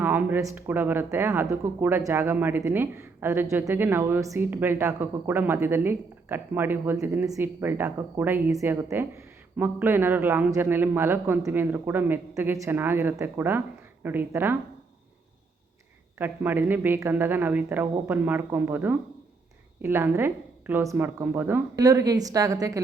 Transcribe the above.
Arm rest ಕೂಡ ಬರುತ್ತೆ, ಅದಕ್ಕೂ ಕೂಡ ಜಾಗ ಮಾಡಿದ್ದೀನಿ. ಅದರ ಜೊತೆಗೆ ನಾವು ಸೀಟ್ ಬೆಲ್ಟ್ ಹಾಕೋಕ್ಕೂ ಕೂಡ ಮಧ್ಯದಲ್ಲಿ ಕಟ್ ಮಾಡಿ ಹೊಲ್ದಿದ್ದೀನಿ. ಸೀಟ್ ಬೆಲ್ಟ್ ಹಾಕೋಕ್ಕೆ ಕೂಡ ಈಸಿ ಆಗುತ್ತೆ. ಮಕ್ಕಳು ಏನಾದ್ರು ಲಾಂಗ್ ಜರ್ನಿಯಲ್ಲಿ ಮಲಕ್ಕೊಂತೀವಿ ಅಂದರೂ ಕೂಡ ಮೆತ್ತಗೆ ಚೆನ್ನಾಗಿರುತ್ತೆ ಕೂಡ. ನೋಡಿ, ಈ ಥರ ಕಟ್ ಮಾಡಿದ್ದೀನಿ. ಬೇಕಂದಾಗ ನಾವು ಈ ಥರ ಓಪನ್ ಮಾಡ್ಕೊಬೋದು, ಇಲ್ಲಾಂದರೆ ಕ್ಲೋಸ್ ಮಾಡ್ಕೊಬೋದು. ಕೆಲವರಿಗೆ ಇಷ್ಟ ಆಗುತ್ತೆ.